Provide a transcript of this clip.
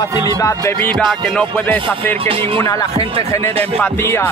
Facilidad de vida que no puedes hacer que ninguna la gente genere empatía.